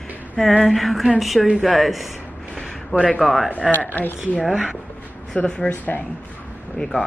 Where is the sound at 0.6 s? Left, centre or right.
Centre.